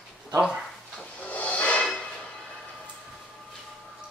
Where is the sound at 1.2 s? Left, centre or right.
Left.